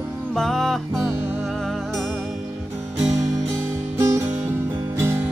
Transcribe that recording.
My heart.